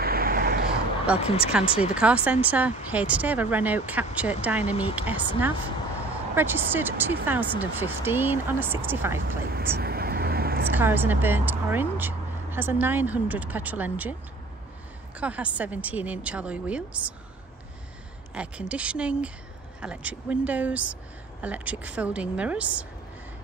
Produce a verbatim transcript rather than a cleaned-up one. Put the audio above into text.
Welcome to Cantilever Car Centre. Here today I have a Renault Captur Dynamique S Nav, registered two thousand fifteen on a sixty-five plate. This car is in a burnt orange, has a nine hundred petrol engine. Car has seventeen inch alloy wheels, air conditioning, electric windows, electric folding mirrors.